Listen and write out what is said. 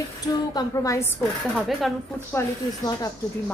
একটু কম্প্রোমাইজ করতে হবে, কারণ food quality is not up to the.